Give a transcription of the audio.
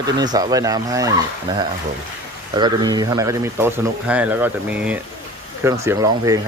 ก็จะมีสระว่ายน้ำให้นะฮะผมแล้วก็จะมีข้างในก็จะมีโต๊ะสนุกให้ แล้วก็จะมี เครื่องเสียงร้องเพลง